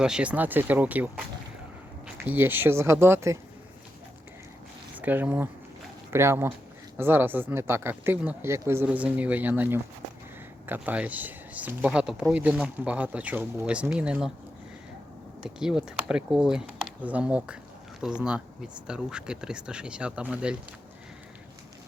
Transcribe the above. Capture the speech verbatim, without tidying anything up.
За шістнадцять років є що згадати, скажімо прямо. Зараз не так активно, як ви зрозуміли, я на ньому катаюсь. Багато пройдено, багато чого було змінено. Такі от приколи, замок, хто зна, від старушки триста шістдесята модель.